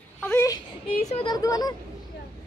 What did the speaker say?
अभी इसमें दर्द हुआ ना।